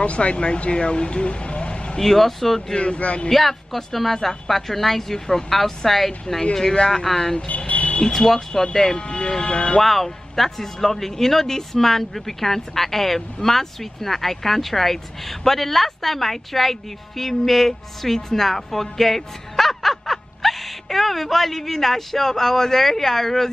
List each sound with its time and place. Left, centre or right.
0.0 s speech: left
2.0 s speech: centre
2.8 s speech: left
3.3 s speech: centre
7.3 s vehicle: left
8.0 s speech: centre
8.9 s speech: left
9.8 s speech: centre